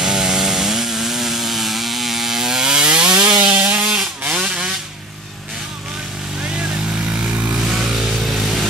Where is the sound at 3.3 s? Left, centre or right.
Right.